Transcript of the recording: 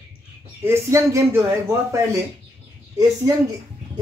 Asian game जो है वह पहले एशियन